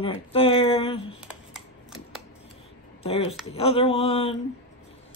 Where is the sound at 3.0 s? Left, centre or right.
Centre.